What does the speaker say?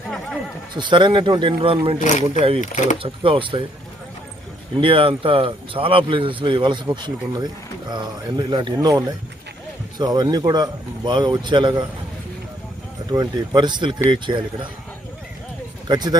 So సరైనటువంటి environment అనుకుంటే అవి చాలా చక్కగా వస్తాయి. ఇండియా అంతా చాలా ప్లేసెస్లో ఈ వలస పక్షులకు ఉన్నది, ఇలాంటి ఎన్నో ఉన్నాయి. సో అవన్నీ కూడా బాగా వచ్చేలాగా అటువంటి పరిస్థితులు క్రియేట్ చేయాలి ఇక్కడ ఖచ్చితంగా.